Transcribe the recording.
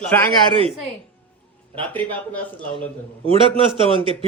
सांग अरे. असं आहे. रात्री आपण असंच लावलं होतं. उडत नसतं मग ते.